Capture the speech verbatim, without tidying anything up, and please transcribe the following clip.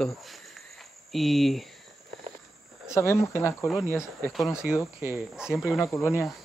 Y sabemos que en las colonias es conocido que siempre hay una colonia.